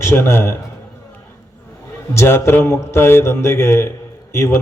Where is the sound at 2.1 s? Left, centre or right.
Left.